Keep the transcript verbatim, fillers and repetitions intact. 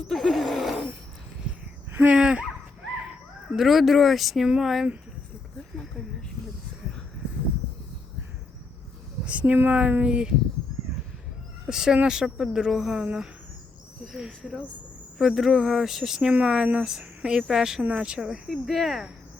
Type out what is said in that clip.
Друг друга снимаем. Снимаем її. Все наша подруга вона. Ти що, серйозно? Подруга все знімає нас. І перша почали. Ти де?